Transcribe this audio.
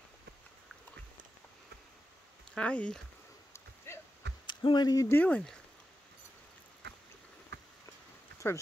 Hi. What are you doing? Trying to